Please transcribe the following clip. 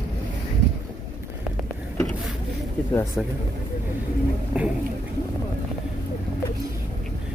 Ketaverasiz aka.